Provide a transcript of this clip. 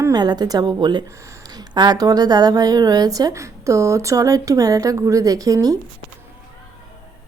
মেলাতে যাব বলে। আর তোমাদের দাদাভাইও রয়েছে, তো চলো একটু মেলাটা ঘুরে দেখে নিই।